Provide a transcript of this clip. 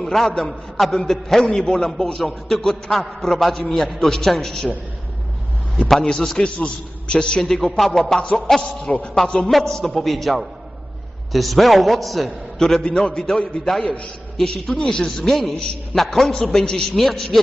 Radę, abym wypełnił wolę Bożą, tylko ta prowadzi mnie do szczęścia. I Pan Jezus Chrystus przez świętego Pawła bardzo ostro, bardzo mocno powiedział: te złe owoce, które wydajesz, jeśli tu nie zmienisz, na końcu będzie śmierć.